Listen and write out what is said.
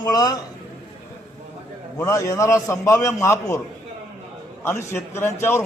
येणारा संभाव्य महापूर आणि शेतकऱ्यांच्यावर.